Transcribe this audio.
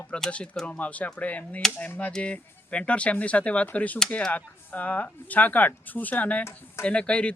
પ્રદર્શિત કરવામાં આવશે. આપણે એમના જે પેન્ટર છે એમની સાથે વાત કરીશું કે આ છાક આર્ટ શું છે અને એને કઈ રીતે.